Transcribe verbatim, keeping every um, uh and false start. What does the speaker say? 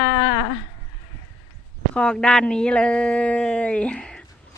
คอกด้านนี้เลย